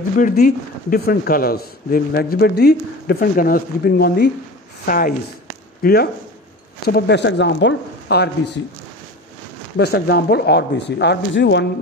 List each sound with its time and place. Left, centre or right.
0.2 s speech: left
9.8 s speech: left